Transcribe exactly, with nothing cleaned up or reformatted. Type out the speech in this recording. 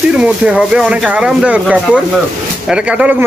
মধ্যে হবে, অনেক আরামদায়ক কাপড়। একটা ক্যাটালগ।